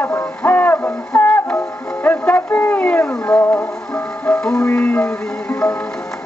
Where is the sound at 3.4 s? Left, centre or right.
Left.